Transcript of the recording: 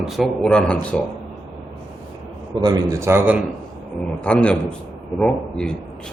촉, 우란 한 촉. 그 다음에 이제 작은 단엽으로 이.